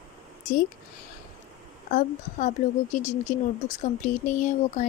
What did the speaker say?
ठीक, अब आप लोगों की जिनकी नोटबुक्स कंप्लीट नहीं है वो।